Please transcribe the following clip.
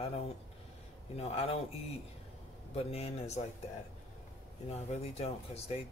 I don't eat bananas like that. You know, I really don't, because they